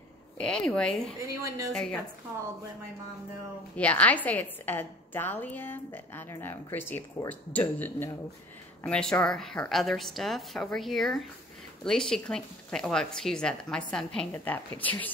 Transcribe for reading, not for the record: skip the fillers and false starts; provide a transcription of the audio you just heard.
Anyway. If anyone knows what that's called, let my mom know. Yeah, I say it's a dahlia, but I don't know. And Christy, of course, doesn't know. I'm going to show her her other stuff over here. At least she cleaned, well, excuse that. My son painted that picture.